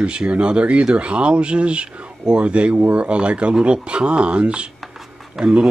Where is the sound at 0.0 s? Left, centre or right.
Right.